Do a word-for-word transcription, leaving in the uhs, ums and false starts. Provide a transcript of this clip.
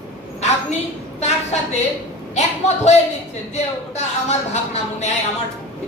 আপনি তার সাথে একমত হয়ে নিচ্ছেন যে ওটা আমার ভাবনা মনে হয় আমার।